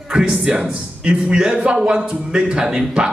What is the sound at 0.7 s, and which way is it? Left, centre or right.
A man's voice, right.